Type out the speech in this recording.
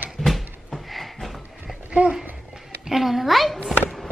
Turn on the lights.